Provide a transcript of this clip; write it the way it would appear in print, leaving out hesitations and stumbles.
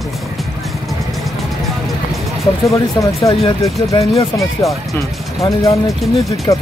सबसे बड़ी समस्या ये है, देखिए दयनीय समस्या है, आने जाने में कितनी दिक्कत।